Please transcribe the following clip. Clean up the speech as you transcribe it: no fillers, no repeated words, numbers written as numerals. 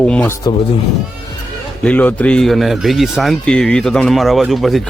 બહુ મસ્ત બધું લીલોતરી અને ભેગી શાંતિ એવી, તો તમને મારા અવાજ ઉપરથી જ.